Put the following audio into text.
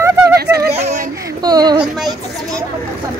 Oo. And my sweet.